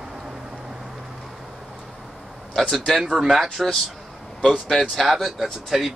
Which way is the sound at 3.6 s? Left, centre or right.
Centre.